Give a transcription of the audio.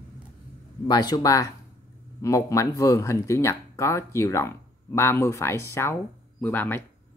Bài số 3. Một mảnh vườn hình chữ nhật có chiều rộng 30,63 m.